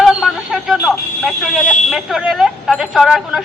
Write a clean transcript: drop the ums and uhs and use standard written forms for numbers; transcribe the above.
মানুষের জন্য মেট্রো রেলে তাদের চড়ার কোনো।